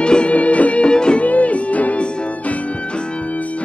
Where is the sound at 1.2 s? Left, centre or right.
Left.